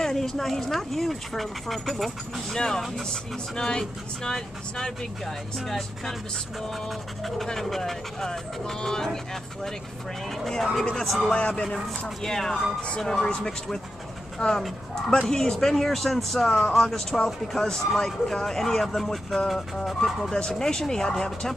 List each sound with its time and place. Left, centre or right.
0.0 s speech: centre
2.5 s speech: centre
11.3 s speech: left
12.2 s speech: centre
14.4 s speech: left
16.4 s speech: centre